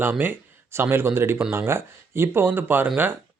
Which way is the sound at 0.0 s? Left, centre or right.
Right.